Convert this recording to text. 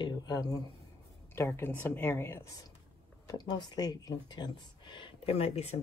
To darken some areas, but mostly Inktense. There might be some